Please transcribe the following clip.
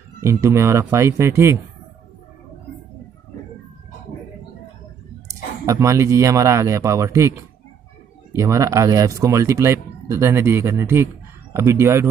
Into में हमारा 5 है, ठीक। अब मान लीजिए ये हमारा आ गया पावर, ठीक, ये हमारा आ गया, इसको मल्टीप्लाई रहने दिए करने, ठीक। अभी डिवाइड।